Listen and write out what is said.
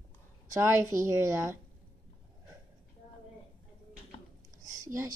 Sorry if you hear that. Yes.